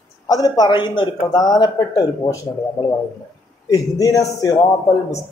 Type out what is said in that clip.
അതിൽ പറയുന്ന ഒരു പ്രധാനപ്പെട്ട ഒരു പോർഷനുണ്ട് നമ്മൾ പറയുന്നത് ഇഹ്ദിന സിറാത്തൽ.